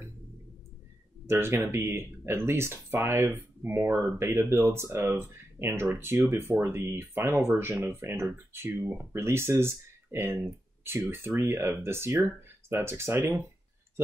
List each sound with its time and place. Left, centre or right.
1.2 s speech: right